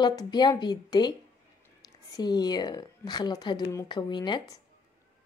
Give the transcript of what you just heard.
نخلط bien بيدي، نخلط هادو المكونات.